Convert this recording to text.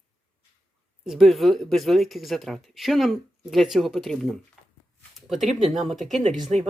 Без великих затрат. Що нам для цього потрібно? Потрібний нам отакий нарізний.